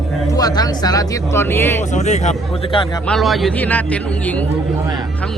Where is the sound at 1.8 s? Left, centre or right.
Left.